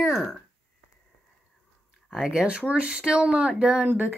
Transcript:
Here. I guess we're still not done.